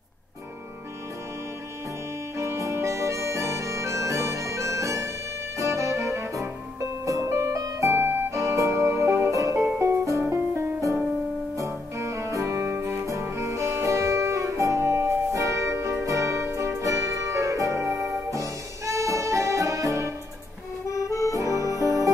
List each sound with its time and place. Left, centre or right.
2.3 s harmonica: right
5.6 s music: right
13.0 s music: right
21.1 s music: left